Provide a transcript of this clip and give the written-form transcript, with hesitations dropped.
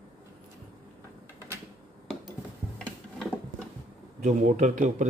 जो मोटर के ऊपर।